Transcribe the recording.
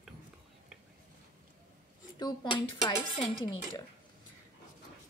2.5 centimeter.